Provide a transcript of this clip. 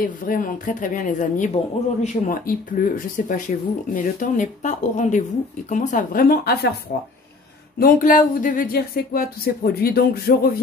Vraiment très très bien les amis. Bon, aujourd'hui chez moi il pleut, je sais pas chez vous, mais le temps n'est pas au rendez-vous. Il commence à vraiment à faire froid. Donc là vous devez dire c'est quoi tous ces produits. Donc je reviens.